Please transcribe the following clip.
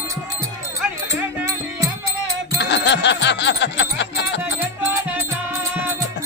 அடி வேணாண்டி ஏம்பலே. வாங்காத என்னோட.